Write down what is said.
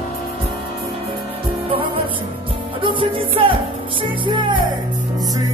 Mnohem lepší. A do třetice! Všichni!